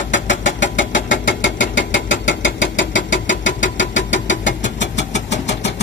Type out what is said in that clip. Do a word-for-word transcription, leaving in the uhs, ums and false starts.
(no speech)